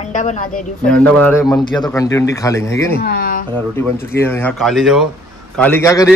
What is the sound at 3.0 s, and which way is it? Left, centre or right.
Speech, left.